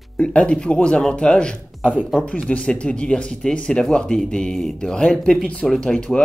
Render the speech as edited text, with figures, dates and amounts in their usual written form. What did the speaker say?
Un des plus gros avantages, en plus de cette diversité, c'est d'avoir de réelles pépites sur le territoire.